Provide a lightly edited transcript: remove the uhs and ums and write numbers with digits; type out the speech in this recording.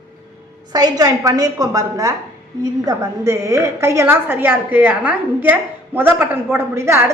Side join பண்ணியிருக்கோம் பாருங்கள். இந்த வந்து கையெல்லாம் சரியாக இருக்குது. ஆனால் இங்கே மொதல் பட்டன் போட முடியுது.